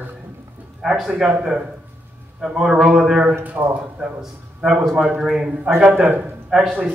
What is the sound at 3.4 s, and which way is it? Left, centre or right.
Speech, right.